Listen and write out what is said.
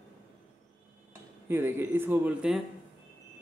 ये देखिए, इसको बोलते हैं।